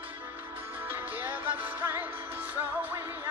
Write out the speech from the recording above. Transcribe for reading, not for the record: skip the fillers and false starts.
And give us strength so we